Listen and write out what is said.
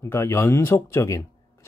그러니까 연속적인.